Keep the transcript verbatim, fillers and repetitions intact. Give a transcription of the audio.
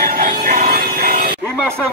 Είμαστε.